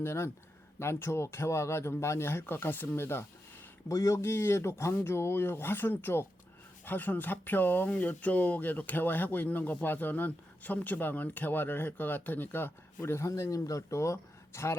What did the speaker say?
데는 난초 개화가 좀 많이 할 것 같습니다. 뭐 여기에도 광주 화순 쪽, 화순 사평 이쪽에도 개화하고 있는 거 봐서는 섬지방은 개화를 할 것 같으니까 우리 선생님들도 잘.